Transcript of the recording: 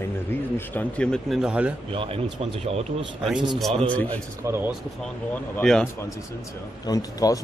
Ein Riesenstand hier mitten in der Halle. Ja, 21 Autos. 21. Eins ist gerade rausgefahren worden, aber 21 sind es, ja. Und draußen